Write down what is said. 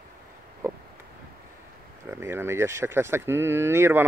Hopp. Remélem ügyesek lesznek. Nirvana.